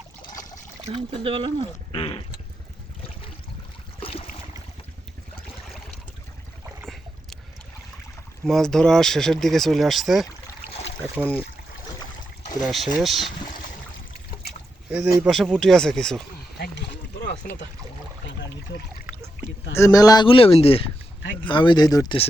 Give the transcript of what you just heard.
মাছ ধরা শেষের দিকে চলে আসছে, এখন প্রায় শেষ। এই যে এই পাশে পুঁটি আছে কিছু, এই মেলা আগুলে বিন্দে আমি ধরতেছি।